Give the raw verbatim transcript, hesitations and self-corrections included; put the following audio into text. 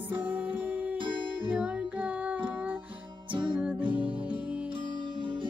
Savior God, to thee.